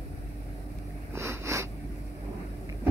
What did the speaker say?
(no speech)